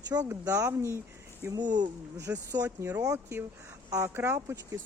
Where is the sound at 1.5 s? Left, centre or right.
Right.